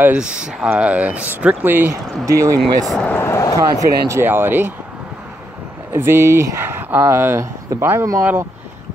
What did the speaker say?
Was strictly dealing with confidentiality. The BIBA model